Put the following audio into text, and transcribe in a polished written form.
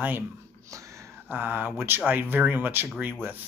Which I very much agree with.